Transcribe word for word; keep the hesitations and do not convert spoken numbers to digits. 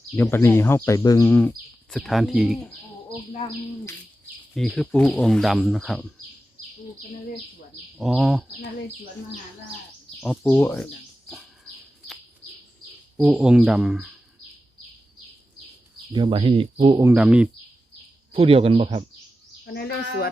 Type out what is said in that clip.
เดี๋ยวบัดนี้เฮาไปเบิ่งสถานที่ ปู่องค์ด นี่คือปูองค์ดำนะครับ ำปู่พระนเรศวร อ๋อ พระนเรศวรมหาราช อ๋อปู ปูองค์ดำเดี๋ยวบัดนี้ปูองค์ดำนี่ผู้เดียวกันบ่ครับ พระนเรศวร